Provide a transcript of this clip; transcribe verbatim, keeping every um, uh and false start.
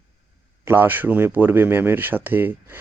ক্লাসরুমে পড়বে ম্যামের সাথে।